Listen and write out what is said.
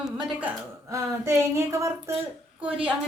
മറ്റേ തേങ്ങയൊക്കെ വറുത്ത് കോരി അങ്ങനെ.